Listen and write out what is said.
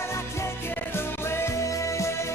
I can't get away.